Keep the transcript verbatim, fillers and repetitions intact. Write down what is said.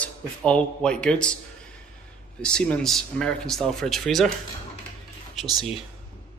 With all white goods. The Siemens American style fridge freezer, which you'll see.